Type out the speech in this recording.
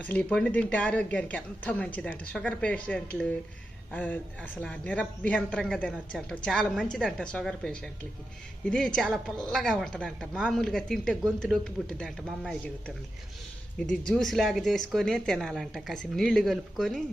అసలు ఈ పండు తింటే ఆరోగ్యానికి ఎంతో మంచిదంట. షుగర్ పేషెంట్లు అసలు నిరభ్యంతరంగా తినొచ్చంట, చాలా మంచిదంట షుగర్ పేషెంట్లకి. ఇది చాలా పుల్లగా ఉంటుందంట, మామూలుగా తింటే గొంతు నొప్పి పుట్టిందంట మా అమ్మాయి చెబుతుంది. ఇది జ్యూస్ లాగా చేసుకొని తినాలంట, కాసి నీళ్లు కలుపుకొని.